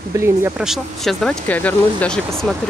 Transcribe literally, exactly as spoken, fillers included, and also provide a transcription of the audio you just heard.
Блин, я прошла. Сейчас давайте-ка я вернусь даже и посмотрю.